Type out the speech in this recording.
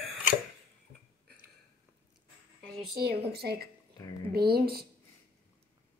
As you see, it looks like beans.